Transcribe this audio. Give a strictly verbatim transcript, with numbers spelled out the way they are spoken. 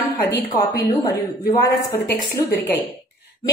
హదీద్ కాపీలు మరియు వివాదాస్పద టెక్స్ట్లు దొరికాయి.